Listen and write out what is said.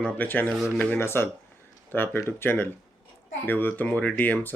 आपल्या चॅनलवर नवीन असाल तर आपल्या YouTube channel Devdatt More DM.